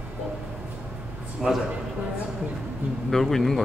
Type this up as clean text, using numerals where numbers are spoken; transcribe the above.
맞아요. 내 얼굴 있는 거.